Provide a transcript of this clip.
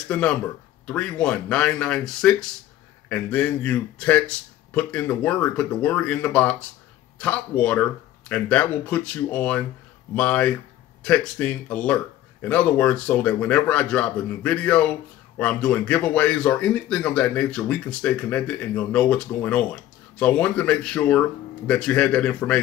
The number 31996, and then you text, put the word in the box, Topwater, and that will put you on my texting alert. In other words, so that whenever I drop a new video or I'm doing giveaways or anything of that nature, we can stay connected and you'll know what's going on. So I wanted to make sure that you had that information.